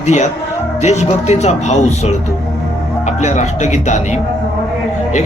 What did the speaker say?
हृदयात देशभक्तीचा भाव उसळतो. आपल्या राष्ट्रगीताने.